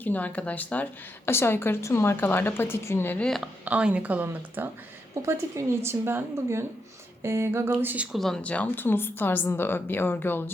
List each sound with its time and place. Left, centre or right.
0.0 s speech: left
1.2 s a woman's voice: left
3.7 s a woman's voice: centre; by 4.7 s right
5.2 s a woman's voice: right
8.1 s speech: centre
8.4 s a woman's voice: left